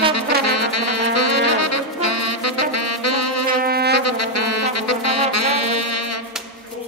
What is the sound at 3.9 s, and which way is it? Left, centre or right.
Music, left.